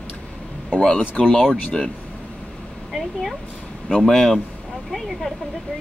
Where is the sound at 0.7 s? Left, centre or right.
Centre.